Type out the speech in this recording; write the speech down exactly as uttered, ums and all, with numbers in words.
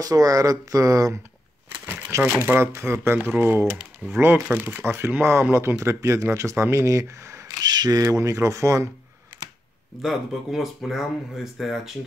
Să vă arăt uh, ce am cumpărat pentru vlog, pentru a filma. Am luat un trepied din acesta mini și un microfon. Da, după cum vă spuneam, este a cincea.